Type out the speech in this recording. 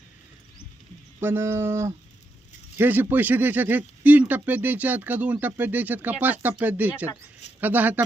पण हे जे पैसे द्यायच्यात हे 3 टप्प्यात द्यायच्यात का 2 टप्प्यात द्यायच्यात का 5 टप्प्यात द्यायच्यात का 10 टप्प्यात?